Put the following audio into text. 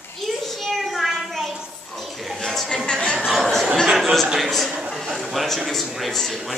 You share my grapes. Okay, that's good. All right, you get those grapes. And why don't you give some grapes to, why